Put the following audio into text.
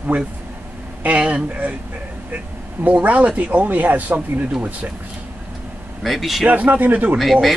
Morality only has something to do with sex. Maybe she It has nothing to do with walls.